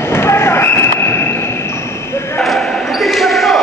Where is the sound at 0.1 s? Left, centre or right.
Left.